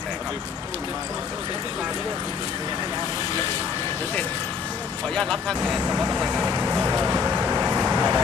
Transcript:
เสร็จ ขออนุญาตรับท่านแทนแต่ว่าต้องรายงาน